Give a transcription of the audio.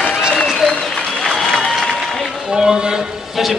Sigursteinn. Og þessi.